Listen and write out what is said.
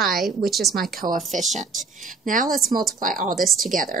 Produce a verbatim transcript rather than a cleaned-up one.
I, which is my coefficient. Now let's multiply all this together.